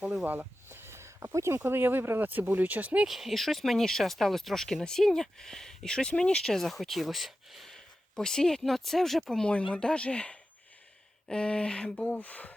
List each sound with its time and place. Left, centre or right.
0.3 s a sound: right
1.5 s speech: right
3.1 s speech: centre
8.1 s speech: centre
9.5 s speech: centre